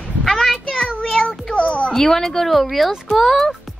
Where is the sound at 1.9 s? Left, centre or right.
Centre.